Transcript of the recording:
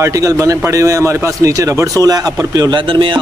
Article बने पड़े हुए हैं हमारे पास। नीचे रबड़ सोल है, अपर प्योर लेदर में है।